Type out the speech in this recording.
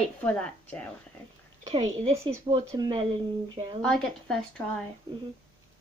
Wait for that gel thing. Okay, this is watermelon gel. I get the first try.